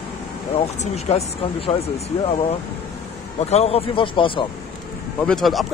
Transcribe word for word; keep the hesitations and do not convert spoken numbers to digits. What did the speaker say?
Ja, auch ziemlich geisteskranke Scheiße ist hier, aber man kann auch auf jeden Fall Spaß haben. Man wird halt abge...